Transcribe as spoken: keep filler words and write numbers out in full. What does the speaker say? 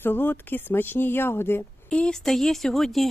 Солодкі, смачні ягоди. І стає сьогодні.